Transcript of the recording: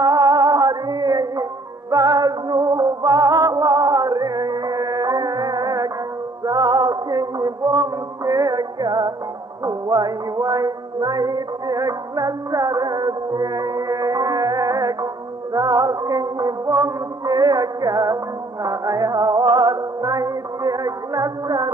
بەزن و باڵارێک ساقی بۆم تێکە وای وای مەیتێک لەسەر تێک ساقی بۆم تێکە ئەی هاوار مەیتێک لەسەر.